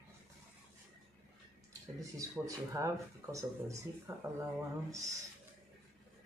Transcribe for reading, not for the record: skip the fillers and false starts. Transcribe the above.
So this is what you have because of the zipper allowance.